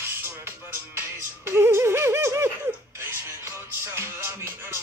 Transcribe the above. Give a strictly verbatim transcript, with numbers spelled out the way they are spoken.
Short but amazing.